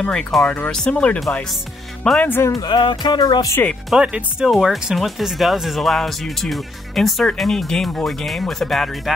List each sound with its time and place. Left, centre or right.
0.0 s speech: centre
2.1 s speech: left
2.5 s music: left
3.9 s speech: centre